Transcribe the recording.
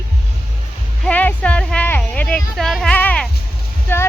है सर है, ये देख सर है, सर.